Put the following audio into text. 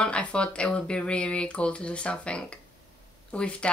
I thought it would be really, really cool to do something with that.